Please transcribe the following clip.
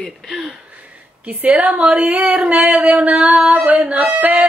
Quisiera morirme de una buena pena.